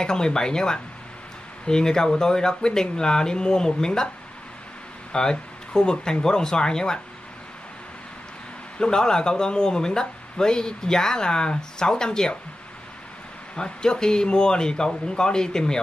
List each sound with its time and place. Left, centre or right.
0.0 s speech: centre
5.1 s speech: centre
8.7 s speech: centre
13.6 s speech: centre